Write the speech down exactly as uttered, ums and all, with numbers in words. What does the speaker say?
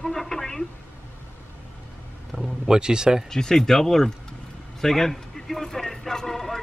What'd you say? Did you say double or say again? Did you want the double or